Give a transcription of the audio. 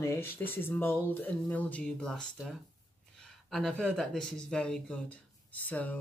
This is Mold and Mildew Blaster, and I've heard that this is very good. So.